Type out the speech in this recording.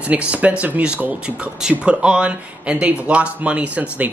It's an expensive musical to put on, and they've lost money since they've